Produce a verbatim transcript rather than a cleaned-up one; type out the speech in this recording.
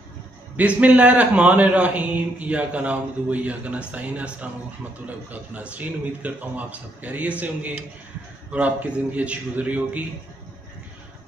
बिस्मिल्लाहिर्रहमानिर्रहीम। इय्याका नअबुदु व इय्याका नस्तईन। अस्सलाम वालेकुम वरहमतुल्लाहि वबरकातुहू। नाज़रीन, उम्मीद करता हूँ आप सब खैरियत से होंगे और आपकी ज़िंदगी अच्छी गुजरी होगी।